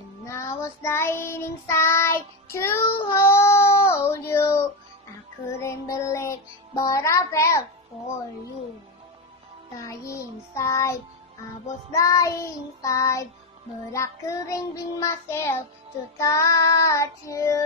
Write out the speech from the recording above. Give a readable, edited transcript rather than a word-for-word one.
And I was dying inside to hold you. I couldn't believe, but I fell for you. Dying inside, I was dying inside, but I couldn't bring myself to touch you.